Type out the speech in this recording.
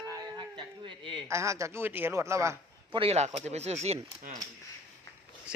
อ้ายฮักจาก USA อ้ายฮักจาก USA โลดแล้ววะ พอดีล่ะ เขาจะไปซื้อสิ้น